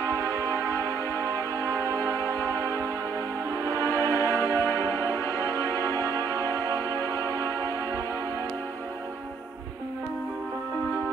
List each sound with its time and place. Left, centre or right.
0.0 s music: right
1.1 s music: left
3.8 s music: left